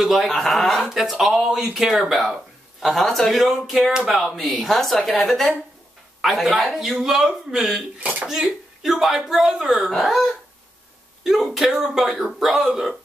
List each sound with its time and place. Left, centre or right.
0.0 s speech: centre
4.4 s speech: centre
8.0 s speech: right
8.3 s speech: centre